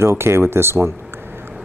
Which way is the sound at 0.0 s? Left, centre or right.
Right.